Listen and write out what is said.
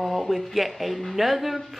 With yet another